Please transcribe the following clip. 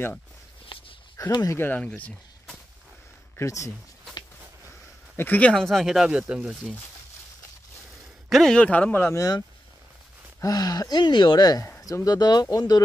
그러면 해결하는 거지. 그렇지. 그게 항상 해답이었던 거지. 그래, 이걸 다른 말 하면 1, 2월에 좀 더 온도를.